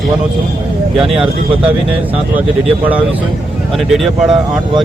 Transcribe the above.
જવાનો છું. ત્યાંની આરતી પતાવીને 7 વાગે ડેડિયાપાડા આવીશું અને ડેડિયાપાડા 8 વાગે.